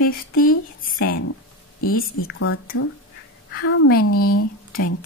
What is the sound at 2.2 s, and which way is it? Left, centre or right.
Speech, left.